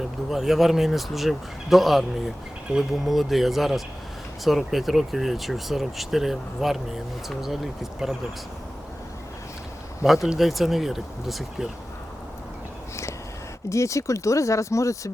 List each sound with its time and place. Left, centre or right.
0.3 s speech: centre
10.2 s speech: centre
13.7 s speech: left